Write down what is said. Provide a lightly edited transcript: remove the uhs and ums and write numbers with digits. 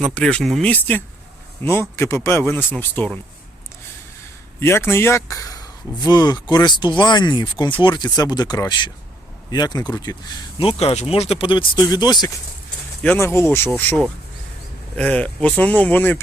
На прежньому місці, но КПП винесено в сторону. Як не як, в користуванні, в комфорті це буде краще. Як не крутіть. Ну, кажу, можете подивитися той відосик. Я наголошував, що в основному вони.